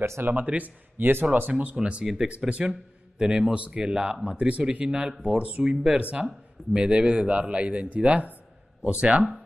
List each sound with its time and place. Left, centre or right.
0.2 s speech: right
4.6 s speech: centre